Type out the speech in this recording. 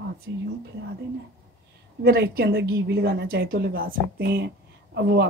हाथ से यूँ फैला देना है। अगर इसके अंदर घी भी लगाना चाहे तो लगा सकते हैं, अब वो।